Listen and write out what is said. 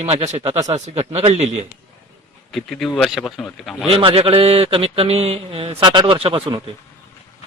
माझ्या शेतात असं अशी घटना घडलेली आहे. किती दिवस वर्षापासून होते काम? हे माझ्याकडे कमीत कमी 7-8 वर्षापासून होते.